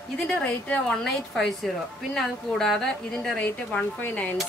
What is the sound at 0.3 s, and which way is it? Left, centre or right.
A woman's voice, centre.